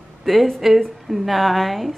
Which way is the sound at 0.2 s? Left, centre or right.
Centre.